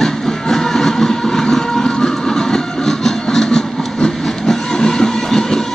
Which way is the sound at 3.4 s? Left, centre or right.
Left.